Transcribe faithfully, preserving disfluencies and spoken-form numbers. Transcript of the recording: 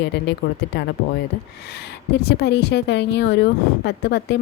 ഏട്ടന്റെ കൊടുത്തിട്ടാണ് പോയത്. തിരിച്ച് പരീക്ഷ കഴിഞ്ഞ് ഒരു പത്ത് പത്തേ.